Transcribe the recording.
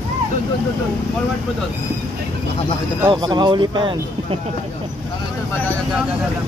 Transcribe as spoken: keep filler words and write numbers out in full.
Doon, doon, doon, doon. Forward mo doon. Baka makita pa. Oh, baka mahuli pa yan. Para doon, madala, dala, dala.